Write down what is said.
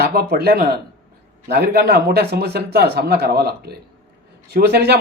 झापा पडल्यानं नागरिकांना मोठ्या समस्यांचा सामना करावा लागतोय. शिवसेनेच्या.